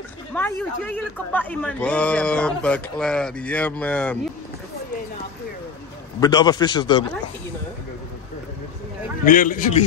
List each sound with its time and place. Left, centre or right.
0.3 s a man's voice: centre
6.2 s speech: centre
9.2 s a man's voice: left